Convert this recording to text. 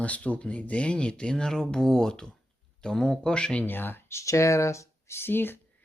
Наступний день йти на роботу. Тому кошеня ще раз всіх.